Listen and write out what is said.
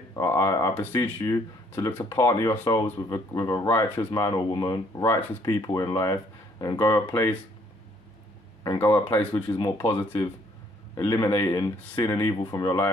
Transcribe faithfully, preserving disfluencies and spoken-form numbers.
I, I beseech you to look to partner yourselves with a, with a righteous man or woman, righteous people in life, and go a place and go a place which is more positive, eliminating sin and evil from your life.